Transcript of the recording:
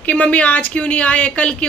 कि मम्मी आज क्यों नहीं आए, कल क्यों।